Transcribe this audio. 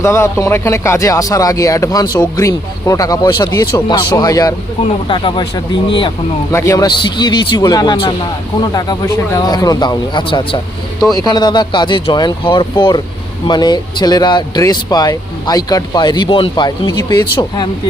দাদা, তোমরা এখানে কাজে আসার আগে অ্যাডভান্স অগ্রিম কোনো টাকা পয়সা দিয়েছো? 500, 1000? কোনো টাকা পয়সা দিইনি এখনো। নাকি আমরা শিখিয়ে দিয়েছি বলে না না না বলছো? না, কোনো টাকা পয়সা দেওয়া এখনো দাওনি। আচ্ছা আচ্ছা। তো এখানে দাদা কাজে জয়েন হওয়ার পর মানে ছেলেরা ড্রেস পায়, I card পায়, রিবন পায়, তুমি কি পেয়েছো? হ্যাঁ, আমি।